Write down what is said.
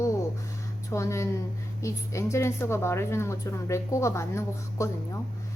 저는 이 엔젤 앤서가 말해주는 것처럼 let go가 맞는 것 같거든요.